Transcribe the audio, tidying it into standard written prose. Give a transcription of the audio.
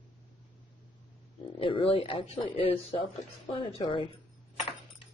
It really actually is self-explanatory.